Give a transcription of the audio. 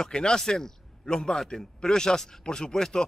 Que nacen los maten. Pero ellas, por supuesto,